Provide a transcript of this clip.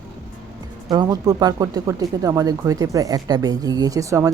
রহমতপুর পার করতে করতে কিন্তু আমাদের ঘড়িতে প্রায় 1টা বেজে গিয়েছে। সো আমাদের